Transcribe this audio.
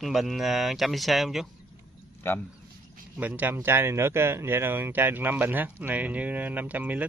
Bình 100 cc không chú? Trăm. Bình trăm chai này nữa cơ, vậy là chai được 5 bình ha. Này như 500 ml.